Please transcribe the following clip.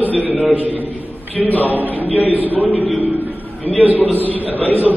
Their energy till now, India is going to see a rise of